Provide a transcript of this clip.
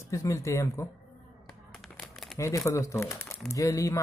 Piece मिलते हैं हमको। ये देखो दोस्तों, जेली।